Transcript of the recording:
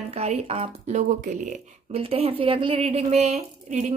जानकारी आप लोगों के लिए। मिलते हैं फिर अगली रीडिंग में। रीडिंग।